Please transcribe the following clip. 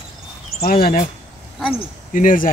कहाँ जाने हो? यिनीहरू।